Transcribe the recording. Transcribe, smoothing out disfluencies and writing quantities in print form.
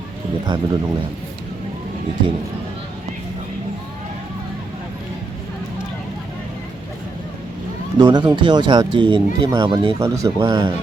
เดี๋ยวพาไปดูโรงแรม อีกทีหนึ่ง ดูนักท่องเที่ยวชาวจีนที่มาวันนี้ก็รู้สึกว่า